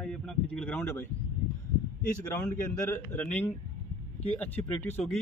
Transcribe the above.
ये अपना physical ground है भाई। इस ग्राउंड के अंदर रनिंग की अच्छी प्रैक्टिस होगी।